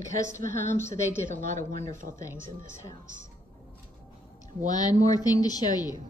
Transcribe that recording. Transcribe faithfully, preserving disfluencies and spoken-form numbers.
Custom homes, so they did a lot of wonderful things in this house. One more thing to show you.